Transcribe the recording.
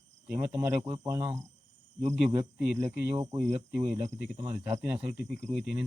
તેમાં તમારે કોઈ પણ યોગ્ય વ્યક્તિ, એટલે કે એવો કોઈ વ્યક્તિ હોય, દાખલા તરીકે તમારે જાતિના સર્ટિફિકેટ હોય તેની.